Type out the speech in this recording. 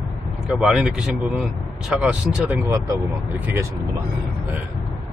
그러니까 많이 느끼신 분은 차가 신차 된 것 같다고 막 이렇게 얘기하시는 분도 많아요. 네.